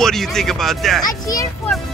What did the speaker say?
What do you think about that? I cheered for.